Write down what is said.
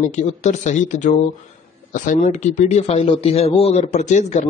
कि उत्तर सहित जो असाइनमेंट की PDF file होती है वो अगर परचेज करना।